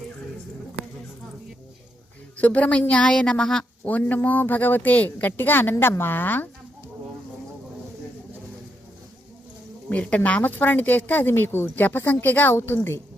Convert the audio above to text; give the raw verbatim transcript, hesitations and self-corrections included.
సుబ్రహ్మణ్యాయ నమః, ఓం నమో భగవతే. గట్టిగా ఆనందమ్మా. మీరు నామస్మరణ చేస్తే అది మీకు జప సంఖ్యగా అవుతుంది.